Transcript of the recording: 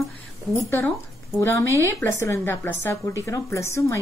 கூட்டுறோம். பூராமே பிளஸ்ல இருந்தா பிளஸ்ஸா கூட்டிக்கிறோம், பிளஸ்.